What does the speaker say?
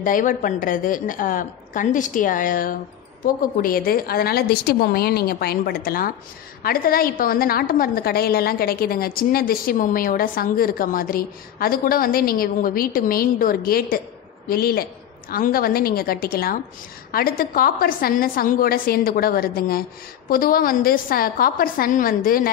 Divert பண்ணுறது, கண் திருஷ்டியை போக்கக்கூடியது. அதனால் திருஷ்டி பொம்மையும் நீங்கள் பயன்படுத்தலாம். அடுத்ததாக இப்போ வந்து நாட்டு மருந்து கடையிலலாம் கிடைக்கிதுங்க, சின்ன திருஷ்டி பொம்மையோட சங்கு இருக்க மாதிரி. அது கூட வந்து நீங்கள் உங்கள் வீட்டு மெயின் டோர் கேட்டு வெளியில் அங்கே வந்து நீங்கள் கட்டிக்கலாம். அடுத்து காப்பர் சன்னு சங்கோட சேர்ந்து கூட வருதுங்க. பொதுவாக வந்து காப்பர் சன் வந்து.